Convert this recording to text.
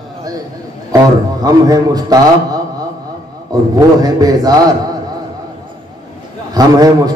और हम हैं मुश्ताक और वो है बेजार, हम हैं।